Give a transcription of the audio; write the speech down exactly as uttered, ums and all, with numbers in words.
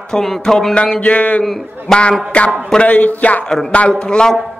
ធំធំនឹងយើងបានកាប់ព្រៃចាក់រណ្ដៅថ្លុក។